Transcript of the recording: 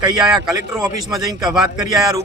કહી આવ્યા, કલેક્ટર ઓફિસમાં જઈને વાત કરી આવ્યા.